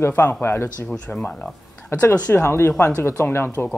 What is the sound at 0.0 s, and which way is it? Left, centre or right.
Speech, left.